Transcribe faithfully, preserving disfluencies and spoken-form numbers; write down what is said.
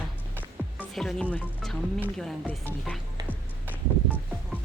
새로운 인물 전민교 양도 있습니다.